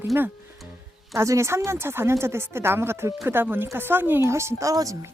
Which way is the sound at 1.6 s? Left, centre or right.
Right.